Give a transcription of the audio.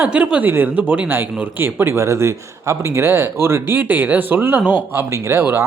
திருப்பதியிலிருந்து போடிநாயக்கனூருக்கு எப்படி வருது அப்படிங்கிற ஒரு டீட்டெயிலை சொல்லணும் அப்படிங்கிற ஒரு